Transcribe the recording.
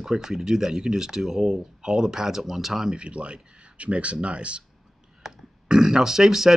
Quick for you to do that. You can just do all the pads at one time if you'd like, which makes it nice. Now, SaveSet